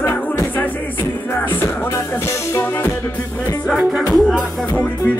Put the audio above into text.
La roue les essuie-glaces. On a cassé ce qu'on avait de plus précieux. La cagoule. La cagoule et puis.